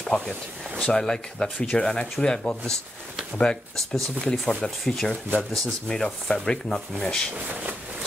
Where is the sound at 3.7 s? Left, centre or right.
Centre.